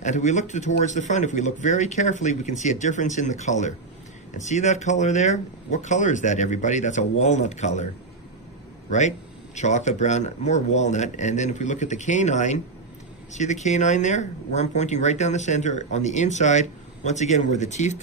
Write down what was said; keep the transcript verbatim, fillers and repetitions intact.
And if we look towards the front, if we look very carefully, we can see a difference in the color. And see that color there? What color is that, everybody? That's a walnut color, right? Chocolate brown, more walnut. And then if we look at the canine, see the canine there? Where I'm pointing right down the center on the inside, once again, where the teeth